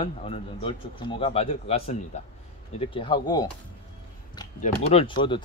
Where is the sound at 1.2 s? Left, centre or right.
Centre.